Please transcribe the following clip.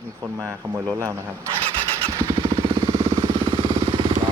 มีคนมาขโมยรถเรานะครับ